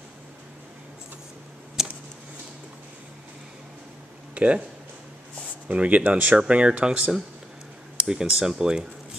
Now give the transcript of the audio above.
Okay, when we get done sharpening our tungsten, we can simply